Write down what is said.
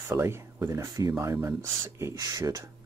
Hopefully within a few moments it should